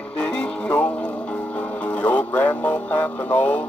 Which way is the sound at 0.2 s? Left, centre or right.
Centre.